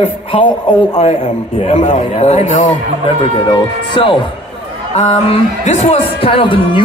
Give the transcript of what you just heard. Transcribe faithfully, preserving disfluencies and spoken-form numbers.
How old I am. Yeah, am I? Yeah, I know. You never get old. So, um, this was kind of the new.